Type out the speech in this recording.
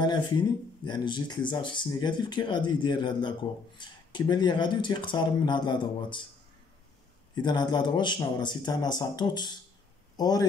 L'infini، يعني جيت les abscisses négatives، كي غادي يدير هاد la courbe؟ كيبان لي غادي وتيقترب من هاد la droite. إذا هاد la droite شنو راه؟ C'est une asymptote.